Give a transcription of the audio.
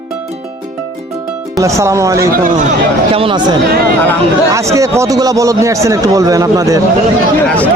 আসসালামু আলাইকুম, কেমন আছেন? আজকে কতগুলা বলদ নিয়ে আসছেন একটু বলবেন আপনাদের?